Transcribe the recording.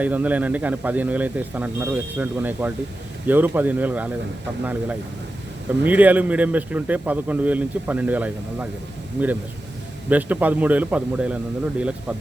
500 కానీ 15,000 అయితే ఇస్తానంటున్నారు. ఎక్సలెంట్గా ఉన్నాయి క్వాలిటీ. ఎవరు 15,000 రాలేదండి, 14,500. ఇక మీడియాలు మీడియం బెస్ట్లు ఉంటే 11,000 నుంచి 12,500 దాకా జరుగుతుంది. Medium best 13,000, 13,500, deluxe.